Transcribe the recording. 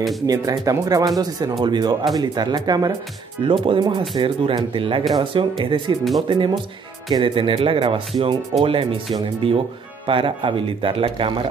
Mientras estamos grabando, si se nos olvidó habilitar la cámara, lo podemos hacer durante la grabación, es decir, no tenemos que detener la grabación o la emisión en vivo para habilitar la cámara.